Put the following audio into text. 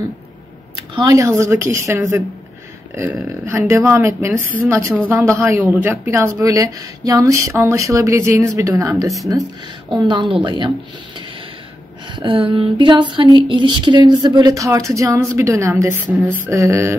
Hali hazırdaki işlerinize hani devam etmeniz sizin açınızdan daha iyi olacak. Biraz böyle yanlış anlaşılabileceğiniz bir dönemdesiniz. Ondan dolayı. Biraz hani ilişkilerinizi böyle tartacağınız bir dönemdesiniz.